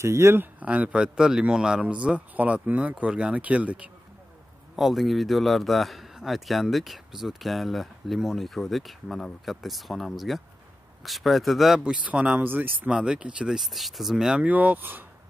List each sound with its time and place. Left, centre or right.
0.0 s speech: right
0.6 s a man's voice: centre
4.7 s a man's voice: centre
11.8 s a man's voice: centre
12.9 s a man's voice: centre